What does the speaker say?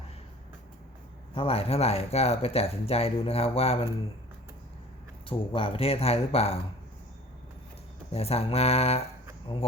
เท่าไหร่เท่าไหร่ก็ไปตัดสินใจดูนะครับว่ามัน ถูกกว่าประเทศไทยหรือเปล่า แต่สั่งมาของผม